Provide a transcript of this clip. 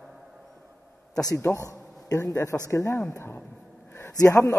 dass sie doch irgendetwas gelernt haben. Sie haben